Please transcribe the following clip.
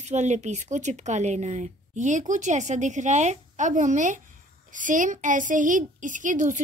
इस वाले पीस को चिपका लेना है। ये कुछ ऐसा दिख रहा है। अब हमें सेम ऐसे ही इसकी दूसरी।